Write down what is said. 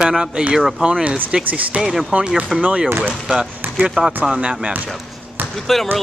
Found out that your opponent is Dixie State, an opponent you're familiar with. Your thoughts on that matchup? We played them early.